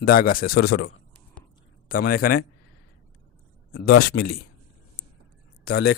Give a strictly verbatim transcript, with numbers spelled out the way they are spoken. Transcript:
দাগ আছে ছোটো ছোটো, তার মানে এখানে দশ মিলি। তাহলে।